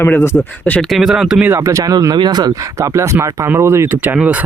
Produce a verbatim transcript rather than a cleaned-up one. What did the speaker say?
मिळत असतं. तर शेतकरी मित्रांनो, तुम्ही जर आपल्या चॅनल नवीन असाल तर आपल्या स्मार्ट फार्मर YouTube channel.